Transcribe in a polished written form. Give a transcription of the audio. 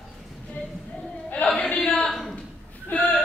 I love you, Nina.